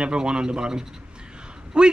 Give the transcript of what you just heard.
Never one on the bottom. We